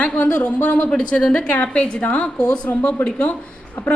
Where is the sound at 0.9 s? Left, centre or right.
Left.